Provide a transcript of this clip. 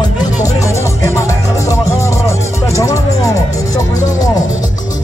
Movimiento, miren nomás, qué manera de trabajar. Pecho mano, mucho cuidado.